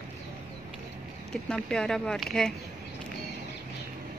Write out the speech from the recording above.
कितना प्यारा पार्क है।